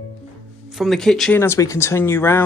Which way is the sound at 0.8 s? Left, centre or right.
Centre.